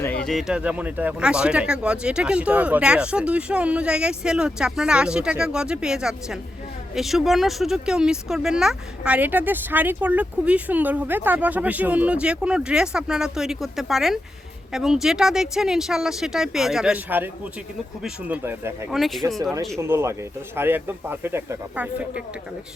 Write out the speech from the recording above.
এই যে এটা যেমন, এটা এখন 80 টাকা গজ। এটা কিন্তু 150 200 অন্য জায়গায় সেল হচ্ছে, আপনারা 80 টাকা গজে পেয়ে যাচ্ছেন। এই সুবর্ণ সুযোগ কেউ মিস করবেন না। আর এটাতে শাড়ি করলে খুবই সুন্দর হবে, তার পাশাপাশি অন্য যে কোনো ড্রেস আপনারা তৈরি করতে পারেন এবং যেটা দেখছেন ইনশাল্লাহ সেটাই পেয়ে যাবেন। শাড়ির কুচি কিন্তু খুবই সুন্দর দেখায়, অনেক সুন্দর, অনেক সুন্দর লাগে। এটা শাড়ি একদম পারফেক্ট একটা কাপড়, পারফেক্ট একটা কালেকশন।